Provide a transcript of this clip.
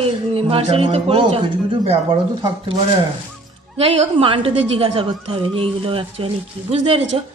ভার্সিটিতে পড়েছো। কিছু কিছু ব্যাপারও তো থাকতে পারে। যাই হোক, মান্টুদের জিজ্ঞাসা করতে হবে যে এইগুলো অ্যাকচুয়ালি কি, বুঝতে পেরেছো?